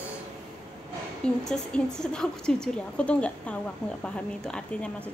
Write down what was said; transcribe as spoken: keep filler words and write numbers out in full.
Inces, inces itu aku jujur ya, aku tuh nggak tahu, aku nggak paham itu artinya maksud.